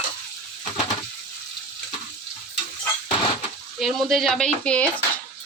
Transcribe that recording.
এর মধ্যে যাবে এই পেস্ট।